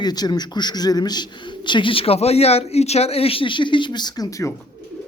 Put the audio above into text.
Geçirmiş kuş güzelimiz. Çekiç kafa yer, içer, eşleşir, hiçbir sıkıntı yok.